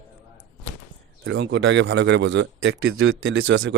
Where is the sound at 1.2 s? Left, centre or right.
Right.